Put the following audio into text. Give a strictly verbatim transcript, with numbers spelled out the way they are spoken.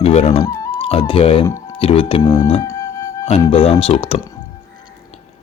വിവരണം, അധ്യായം ഇരുപത്തിമൂന്ന്, അൻപതാം സൂക്തം.